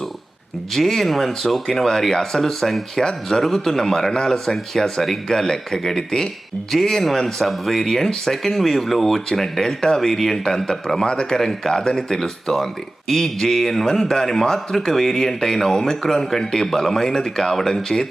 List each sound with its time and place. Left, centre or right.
0.7 s speech: centre
11.3 s speech: centre